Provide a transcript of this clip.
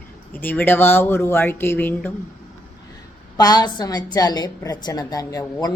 இதை விடவா ஒரு வாழ்க்கை வேண்டும்? பாசம் வச்சாலே பிரச்சனை தாங்க.